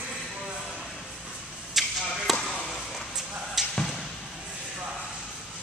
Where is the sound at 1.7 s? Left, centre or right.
Centre.